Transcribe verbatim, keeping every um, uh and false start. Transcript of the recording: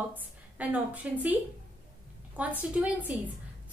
And option C, constituencies.